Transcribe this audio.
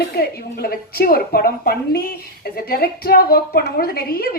இவங்களை வச்சு ஒரு படம் பண்ணி as a director work பண்ணும்பொழுது நிறைய.